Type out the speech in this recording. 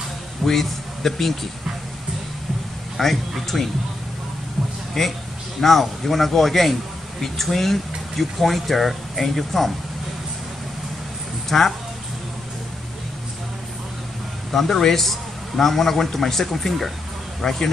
with the pinky, right, between. Okay, now you're gonna go again between your pointer and your thumb. And tap down the wrist. Now I'm gonna go into my second finger, right here.